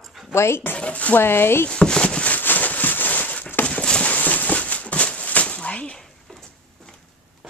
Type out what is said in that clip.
Wait, wait. Wait.